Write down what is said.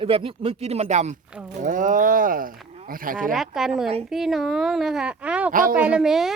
ไอ้แบบนี้เมื่อกี้นี่มันดำ โอ้โห เออเอาถ่ายเสร็จแล้ว รักกันเหมือนพี่น้องนะคะ อ้าวเข้าไปแล้วแม่